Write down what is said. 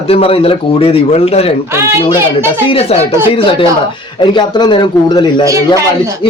സത്യം പറഞ്ഞ ഇന്നലെ കൂടിയത് ഇവളുടെ ടെൻഷനും കൂടെ കണ്ടിട്ടാ. സീരിയസ് ആയിട്ട് ഞാൻ പറയാം, എനിക്ക് അത്ര നേരം കൂടുതലില്ലായിരുന്നു. ഞാൻ വലിച്ച്.